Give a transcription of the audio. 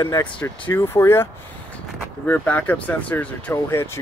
An extra two for you. The rear backup sensors or tow hitch, you